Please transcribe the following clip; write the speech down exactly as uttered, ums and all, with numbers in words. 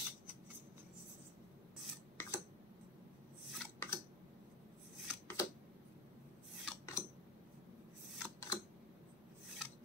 (no speech)